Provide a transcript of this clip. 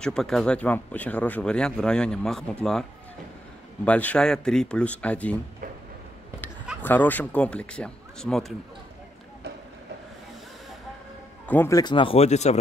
Хочу показать вам очень хороший вариант в районе Махмутлар. Большая 3+1. В хорошем комплексе. Смотрим. Комплекс находится в